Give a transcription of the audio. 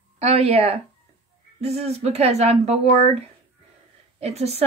Oh yeah, this is because I'm bored. It's a